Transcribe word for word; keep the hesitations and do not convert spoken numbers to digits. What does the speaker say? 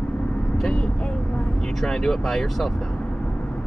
Okay. B A Y. You try and do it by yourself now.